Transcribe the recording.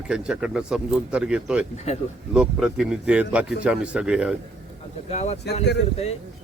यांच्याकडनं समजून तर घेतोय. लोकप्रतिनिधी आहेत, बाकीचे आम्ही सगळे आहेत. आमच्या गावात पाणी शिरतंय.